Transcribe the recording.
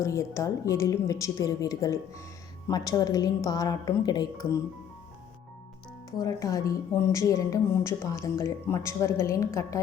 சாதுரியத்தால் எதிலும் வெற்றி பெறுவீர்கள். மற்றவர்களின் பாராட்டும் கிடைக்கும். பூரட்டாதி 1, 2, 3 பாதங்கள். மற்றவர்களின் கட்டாய.